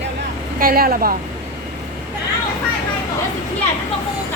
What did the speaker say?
ใกล้แล้วละบ่ แล้วสิเครียดมันบ่คู่ก